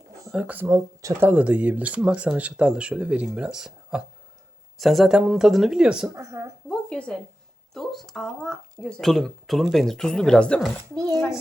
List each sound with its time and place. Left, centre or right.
0.3 s speech: centre
0.6 s speech: right
1.3 s speech: centre
5.1 s speech: centre
6.1 s a woman's voice: right
6.7 s speech: centre